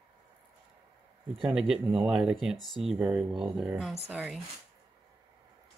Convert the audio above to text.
You kind of get in the light. I can't see very well there. Oh, sorry.